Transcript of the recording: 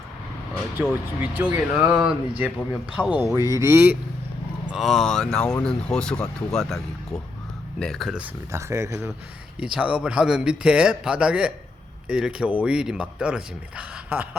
저 위쪽에는 이제 보면 파워 오일이 나오는 호스가 두 가닥 있고, 네, 그렇습니다. 그래서 이 작업을 하면 밑에 바닥에 이렇게 오일이 막 떨어집니다.